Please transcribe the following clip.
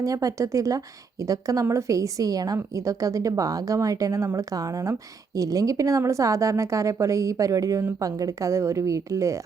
പറഞ്ഞാൽ പറ്റത്തില്ല. ഇതൊക്കെ നമ്മൾ ഫേസ് ചെയ്യണം. ഇതൊക്കെ അതിന്റെ ഭാഗമായിട്ട് തന്നെ നമ്മൾ കാണണം. ഇല്ലെങ്കിൽ പിന്നെ നമ്മൾ സാധാരണക്കാരെ പോലെ ഈ പരിപാടിയിലൊന്നും പങ്കെടുക്കാതെ ഒരു വീട്ടിൽ.